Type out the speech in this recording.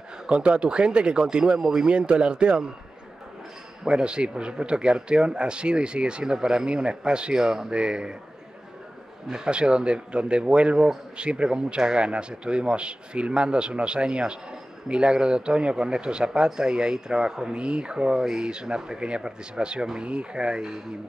Con toda tu gente, que continúe en movimiento el Arteón. Bueno, sí, por supuesto que Arteón ha sido y sigue siendo para mí un espacio donde vuelvo siempre con muchas ganas. Estuvimos filmando hace unos años Milagro de Otoño con Néstor Zapata y ahí trabajó mi hijo y hizo una pequeña participación mi hija y mi